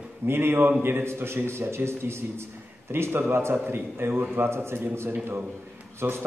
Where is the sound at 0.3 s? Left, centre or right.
Right.